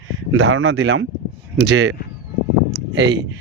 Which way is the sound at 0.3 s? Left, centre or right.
Right.